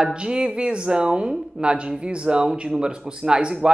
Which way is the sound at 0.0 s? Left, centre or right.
Right.